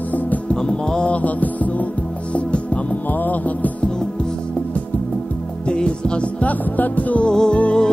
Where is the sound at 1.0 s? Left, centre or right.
Left.